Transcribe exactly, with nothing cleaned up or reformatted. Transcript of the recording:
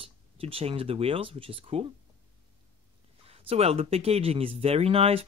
to change the wheels, which is cool. So well, the packaging is very nice.